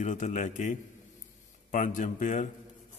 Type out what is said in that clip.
0 توں لے کے 5 ایمپیئر۔